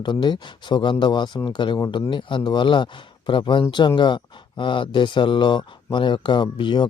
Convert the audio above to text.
ఉంటుంది, సుగంధ వాసన కలిగి ఉంటుంది. అందువల్ల ప్రపంచంగా దేశాల్లో మన యొక్క బియ్యం.